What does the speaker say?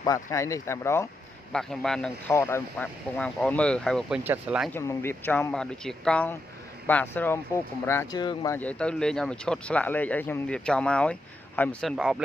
បាទថ្ងៃនេះតែម្ដងបាទខ្ញុំបាននឹងថតឲ្យពុកម៉ែបងប្អូនមើលហើយបើពេញចិត្តស្រឡាញ់ខ្ញុំនឹងរៀបចំបាទដូចជាកង់បាទស្រោមពូកកម្រាជើងបាទនិយាយទៅលេងឲ្យមួយឈុតស្លាកលេខអីខ្ញុំរៀបចំឲ្យហើយម៉ាស៊ីនប្រអប់។